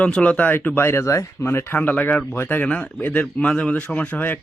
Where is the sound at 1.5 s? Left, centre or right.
Left.